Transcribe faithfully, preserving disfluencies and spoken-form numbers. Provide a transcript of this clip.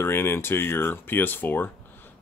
In into your P S four.